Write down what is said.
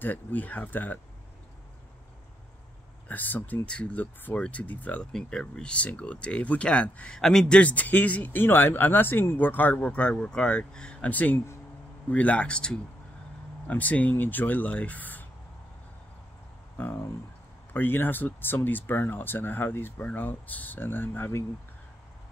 That we have that as something to look forward to developing every single day if we can. I mean, there's days, I'm not saying work hard, work hard, work hard. I'm saying relax too. I'm saying enjoy life. Or you're gonna have some of these burnouts, and I have these burnouts, and I'm having